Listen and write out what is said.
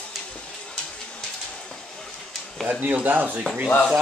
You gotta kneel down so you can read the